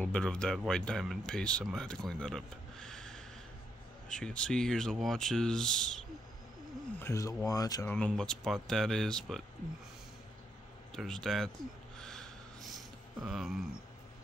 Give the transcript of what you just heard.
Bit of that white diamond paste. I might have to clean that up. As you can see, here's the watches. Here's the watch. I don't know what spot that is, but there's that.